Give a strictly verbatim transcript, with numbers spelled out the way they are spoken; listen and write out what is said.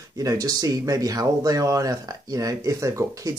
You know, just see maybe how old they are and, if, you know, if they've got kids.